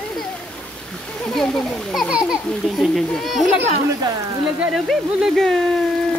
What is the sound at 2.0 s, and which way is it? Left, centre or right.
Speech, centre.